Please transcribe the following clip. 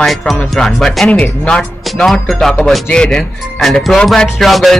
From his run. But anyway, not to talk about Jaden and the Crobat struggle.